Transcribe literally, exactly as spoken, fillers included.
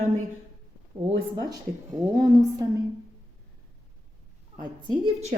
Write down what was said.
Ось, бачите, конусами. А ці дівчата.